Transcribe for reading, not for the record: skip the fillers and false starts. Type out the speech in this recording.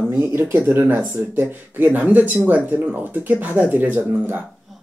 이렇게 드러났을 때 그게 남자친구한테는 어떻게 받아들여졌는가?